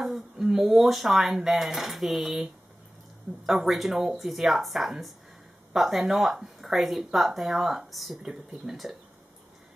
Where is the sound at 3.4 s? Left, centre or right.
Centre.